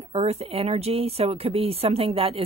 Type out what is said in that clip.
Earth energy. So it could be something that is